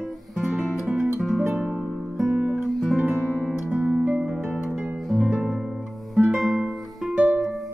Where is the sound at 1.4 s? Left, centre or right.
Centre.